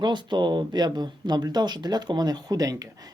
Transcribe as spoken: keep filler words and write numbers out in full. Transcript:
Просто я б наблюдав, що телятко в мене худеньке.